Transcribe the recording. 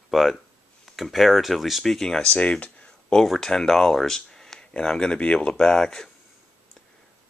But comparatively speaking, I saved over $10, and I'm going to be able to back